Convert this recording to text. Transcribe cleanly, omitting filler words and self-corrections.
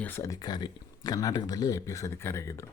ಅಧಿಕಾರಿ, ಕರ್ನಾಟಕದಲ್ಲಿ IPS ಅಧಿಕಾರಿಯಾಗಿದ್ದರು.